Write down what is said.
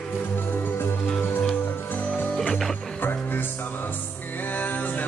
Practice.